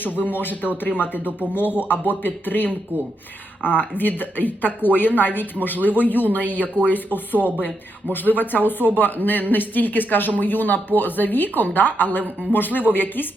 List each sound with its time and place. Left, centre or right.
0.0 s speech: left
3.8 s speech: left